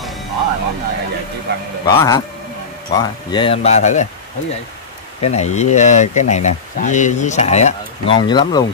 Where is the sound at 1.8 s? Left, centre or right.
Centre.